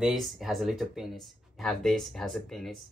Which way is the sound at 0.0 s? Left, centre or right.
Centre.